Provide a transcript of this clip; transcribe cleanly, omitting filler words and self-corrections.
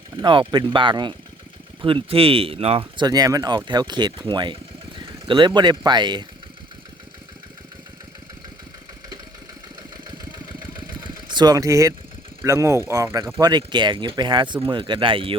มันออกเป็นบางพื้นที่เนาะ ส่วนใหญ่มันออกแถวเขตห้วย ก็เลยบ่ได้ไป ช่วงที่เห็ดละโงกออกน่ะก็พอได้แกงอยู่ ไปหาซุมื้อก็ได้อยู่